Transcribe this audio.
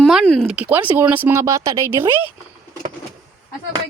Man, gikuan siguro na sa mga bata day dire. Asa ba?